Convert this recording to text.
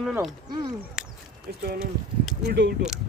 न, यस्तो गर्नु न, उल्टो उल्टो।